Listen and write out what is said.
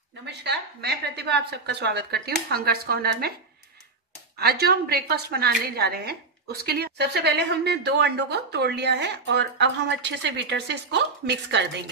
नमस्कार, मैं प्रतिभा आप सबका स्वागत करती हूँ हंगर्स कॉर्नर में। आज जो हम ब्रेकफास्ट बनाने जा रहे हैं उसके लिए सबसे पहले हमने 2 अंडों को तोड़ लिया है और अब हम अच्छे से बीटर से इसको मिक्स कर देंगे।